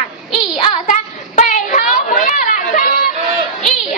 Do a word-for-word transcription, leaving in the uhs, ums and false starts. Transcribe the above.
一二三，北投不要缆车！一。